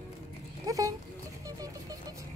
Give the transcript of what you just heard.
Devin.